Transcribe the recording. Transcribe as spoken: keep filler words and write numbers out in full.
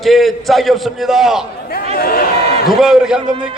짝이 없습니다. 누가 그렇게 한 겁니까?